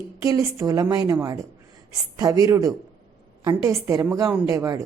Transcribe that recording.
మిక్కిలి స్థూలమైనవాడు. స్థవిరుడు అంటే స్థిరముగా ఉండేవాడు.